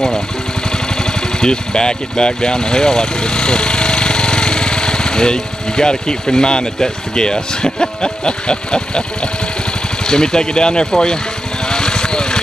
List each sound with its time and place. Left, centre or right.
1.0 s speech: centre
11.6 s vehicle: centre